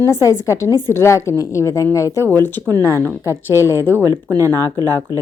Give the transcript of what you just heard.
చిన్న సైజు కట్టని సిర్రాకిని ఈ విధంగా అయితే ఒలుచుకున్నాను, కట్ చేయలేదు, ఒలుపుకున్నాను ఆకులు.